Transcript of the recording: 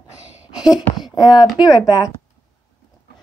Be right back.